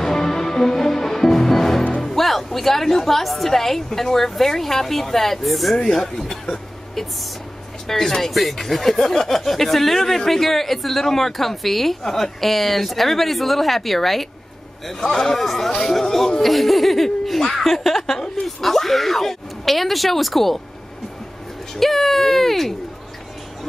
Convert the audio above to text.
Well, we got a new bus today, and we're very happy that... We're very happy. It's very nice. It's big. It's a little bit bigger, it's a little more comfy, and everybody's a little happier, right? Wow! Wow! And the show was cool. Yay!